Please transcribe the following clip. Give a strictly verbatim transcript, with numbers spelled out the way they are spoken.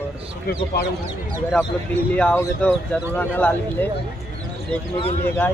अगर आप लोग दिल्ली आओगे तो ज़रूर आना लाल किले देखने के लिए गाइस।